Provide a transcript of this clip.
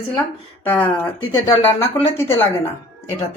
ছিলাম, তা তিতের ডাল রান্না করলে তিতে লাগে না এটাতে।